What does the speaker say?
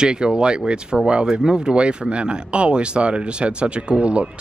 Jayco lightweights for a while. They've moved away from that, and I always thought it just had such a cool look.